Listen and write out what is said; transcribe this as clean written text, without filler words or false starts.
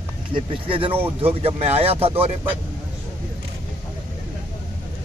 इसलिए पिछले दिनों उद्योग जब मैं आया था दौरे पर,